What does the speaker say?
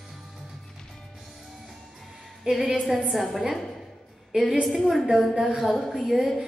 Эверест ансамблі. Эвересттің орындауында халық күйі.